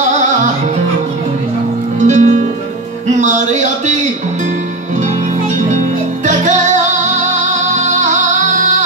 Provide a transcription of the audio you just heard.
María, a ti te queda.